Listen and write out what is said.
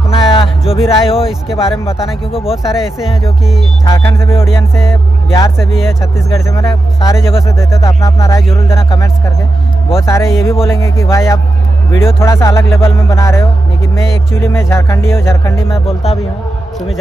अपना जो भी राय हो इसके बारे में बताना, क्योंकि बहुत सारे ऐसे हैं जो कि झारखंड से भी ऑडियंस है, बिहार से भी है, छत्तीसगढ़ से, मैंने सारे जगह से देते हैं, तो अपना अपना राय जरूर देना कमेंट्स करके। बहुत सारे ये भी बोलेंगे कि भाई आप वीडियो थोड़ा सा अलग लेवल में बना रहे हो, लेकिन मैं एक्चुअली मैं झारखंडी हूँ, झारखंडी में बोलता भी हूँ। तुम्हें।